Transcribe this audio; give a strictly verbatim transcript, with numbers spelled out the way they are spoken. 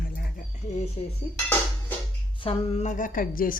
అలాగా వేసేసి సన్నగా కట్ చేసి.